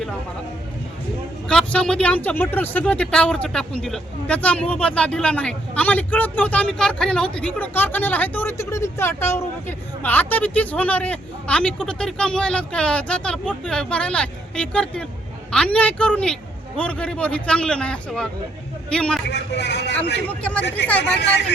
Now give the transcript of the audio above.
दिलं आम्हाला. कापसामध्ये आमचं मटेरियल सगळं ते टावरचं टाकून दिलं, त्याचा मोबदला दिला नाही. आम्हाला कळत नव्हतं, आम्ही कारखान्याला होतो, इकडं कारखान्याला आहे तर तिकडे टावर उभं केले. मग आता बी तीच होणार आहे. आम्ही कुठंतरी कमवायला जाताना पोट भरायला हे करतील. अन्याय करू नये गोरगरीबावर, हे चांगलं नाही असं वागणं हे. आमचे मुख्यमंत्री साहेबांना.